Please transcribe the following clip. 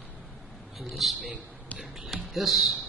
I'll just make it like this.